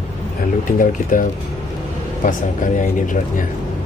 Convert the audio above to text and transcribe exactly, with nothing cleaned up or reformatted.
Lalu tinggal kita pasangkan yang ini dratnya.